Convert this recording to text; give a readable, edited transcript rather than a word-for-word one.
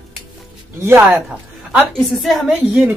ये आया था। अब इससे हमें ये।